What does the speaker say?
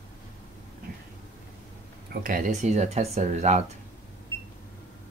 Okay, this is a test result.